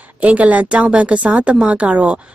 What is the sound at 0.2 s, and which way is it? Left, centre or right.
A woman's voice, right.